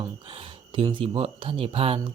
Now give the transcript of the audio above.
ถึงสิบ่ทันได้ผ่าน